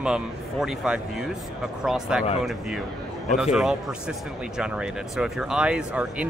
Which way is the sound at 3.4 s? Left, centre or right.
Centre.